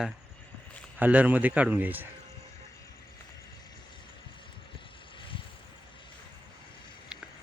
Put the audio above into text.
हल्लरमध्ये काढून घ्यायचं.